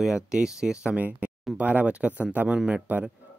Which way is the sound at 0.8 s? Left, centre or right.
Right.